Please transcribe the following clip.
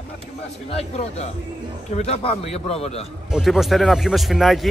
Να πιούμε σφινάκι πρώτα και μετά πάμε για πρόβατα. Ο τύπος θέλει να πιούμε σφινάκι.